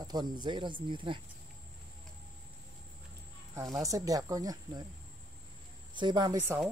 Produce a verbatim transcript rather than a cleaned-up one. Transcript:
Thuần rễ nó như thế này. Hàng lá xếp đẹp coi nhá. Đấy. C ba mươi sáu.